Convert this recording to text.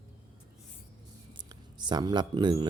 สำรับหนึ่ง